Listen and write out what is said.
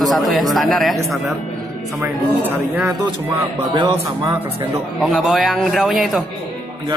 Satu ya, standar ya? Ya, standar. Sama yang dicarinya itu cuma Babel sama Crescendo. Oh, nggak bawa yang draw-nya itu? Enggak.